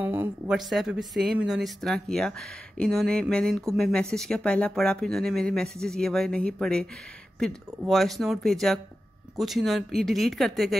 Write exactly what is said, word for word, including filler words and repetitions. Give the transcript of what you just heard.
WhatsApp पे भी same इन्होंने इस तरह किया। इन्होंने, मैंने इनको मैसेज किया, पहला पढ़ा, फिर इन्होंने मेरे मैसेजेस ये वाले नहीं पढ़े, फिर वॉइस नोट भेजा, कुछ इन्होंने ये डिलीट करते गए।